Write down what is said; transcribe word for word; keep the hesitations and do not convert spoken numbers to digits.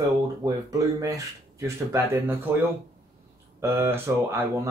Filled with blue mist just to bed in the coil. Uh, so I will now.